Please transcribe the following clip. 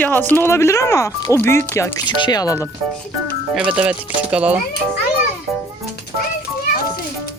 Aslında olabilir ama o büyük ya, küçük şey alalım. Evet, küçük alalım. Anne.